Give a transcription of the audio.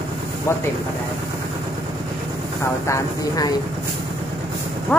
บ่เต็มปานใด ข้าว 3-4 ไฮ่ ว้